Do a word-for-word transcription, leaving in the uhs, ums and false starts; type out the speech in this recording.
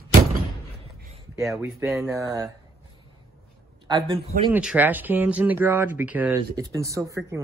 Yeah, we've been, uh, I've been putting the trash cans in the garage because it's been so freaking